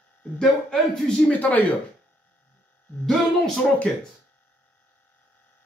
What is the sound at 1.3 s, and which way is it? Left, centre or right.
Speech, left.